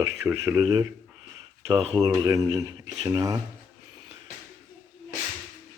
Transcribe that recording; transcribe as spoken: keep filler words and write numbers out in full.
Kürsülüdür. Daxil oluruq evimizin içinə.